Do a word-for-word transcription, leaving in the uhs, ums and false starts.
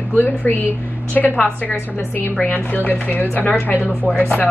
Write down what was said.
Gluten-free chicken pot stickers from the same brand, Feel Good Foods. I've never tried them before, so.